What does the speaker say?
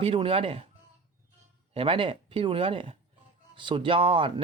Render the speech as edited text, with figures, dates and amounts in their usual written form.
พี่ดูเนื้อเนี่ย เห็นไหมเนี่ย พี่ดูเนื้อเนี่ย สุดยอด